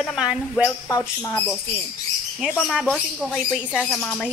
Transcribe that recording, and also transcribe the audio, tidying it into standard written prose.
Naman, wealth pouch mga bossing. Ngayon po mga bossing, kung kayo po isa sa mga